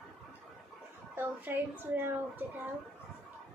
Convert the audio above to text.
तो फ्रेंड्स, मैं हो चुका हूँ।